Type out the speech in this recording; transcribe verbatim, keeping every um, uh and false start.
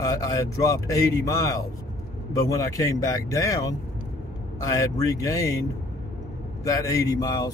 I, I had dropped eighty miles, but when I came back down, I had regained that eighty miles.